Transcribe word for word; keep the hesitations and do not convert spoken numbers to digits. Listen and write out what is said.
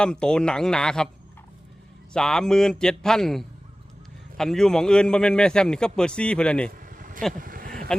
ลำโตหนังหนาครับ สามหมื่นเจ็ดพัน พันอยู่หมองอื่นบ่แม่นแม่แซมนี่ก็เปิดซี่เพิ่นแล้วนี่ อัน